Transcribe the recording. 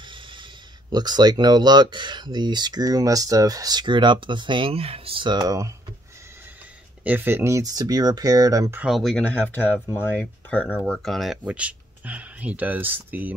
Looks like no luck. The screw must have screwed up the thing, so if it needs to be repaired, I'm probably gonna have to have my partner work on it, which he does the